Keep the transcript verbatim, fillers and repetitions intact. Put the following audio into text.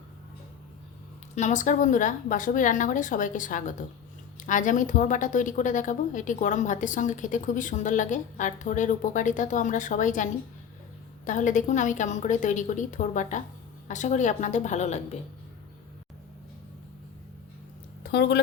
নমস্কার বন্ধুরা, বাসবী রান্নাঘরে সবাইকে স্বাগত। আজ আমি থোর বাটা তৈরি করে দেখাবো। এটি গরম ভাতের সঙ্গে খেতে খুবই সুন্দর লাগে, আর থোরের উপকারিতা তো আমরা সবাই জানি। তাহলে দেখুন আমি কেমন করে তৈরি করি থোর বাটা। আশা করি আপনাদের ভালো লাগবে। থোরগুলো।